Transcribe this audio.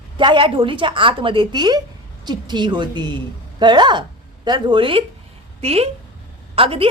त्या या ढोलीच्या आतमध्ये ती चिठ्ठी होती. कळलं? तर झोळीत ती अगदी.